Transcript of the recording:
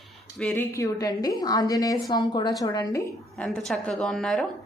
Very cute అండి. ఆంజనేయ స్వామి కూడా చూడండి ఎంత చక్కగా ఉన్నారో.